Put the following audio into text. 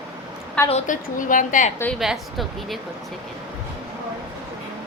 আর ও তো চুল বাঁধতে এতই ব্যস্ত, কি যে করছে কে।